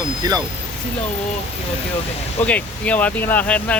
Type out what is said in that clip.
Silau. Silau, okay okay okay okay. இங்கே பார்த்தீங்கன்னா என்ன?